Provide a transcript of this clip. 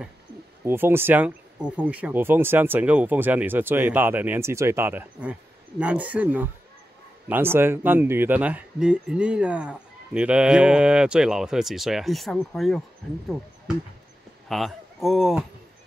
五峰乡。五峰乡。五峰乡，整个五峰乡你是最大的，年纪最大的。嗯，男生呢？男生，那女的呢？女的。女的最老是几岁啊？以上还有很多。啊。哦。